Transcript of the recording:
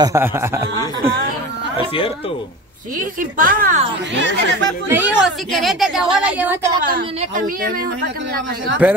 Es cierto. Sí, sin paja. Me dijo, si querés desde ahora llévate la camioneta mía, mejor para que me la traigas. Pero